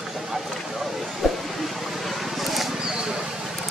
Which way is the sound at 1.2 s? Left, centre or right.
Centre.